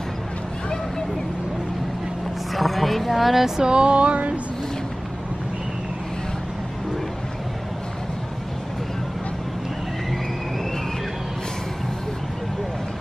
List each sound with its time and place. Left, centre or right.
2.5 s speech: centre
3.6 s music: right